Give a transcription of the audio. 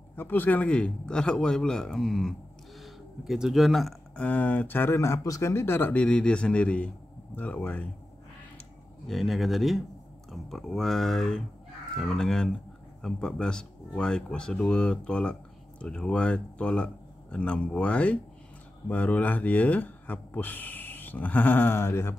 Hapuskan lagi. Darab Y pula. Okey, tujuan nak cara nak hapuskan dia, darab diri dia sendiri. Darab Y. Yang ini akan jadi 4Y sama dengan 14Y kuasa 2 tolak 7Y tolak 6Y. Barulah dia hapus. Dia hapus.